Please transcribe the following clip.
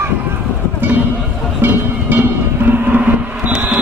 (no speech)